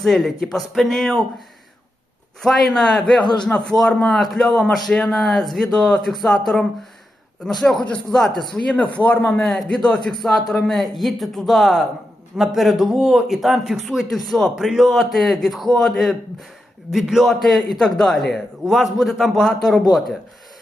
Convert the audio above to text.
Насилля, типа спинив, файна виглажена форма, кльова машина з відеофіксатором. На що я хочу сказати, своїми формами, відеофіксаторами їдьте туди на передову і там фіксуйте все, прильоти, відходи, відльоти і так далі. У вас буде там багато роботи.